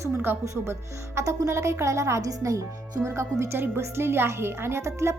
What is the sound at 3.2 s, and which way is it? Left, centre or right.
Speech, right.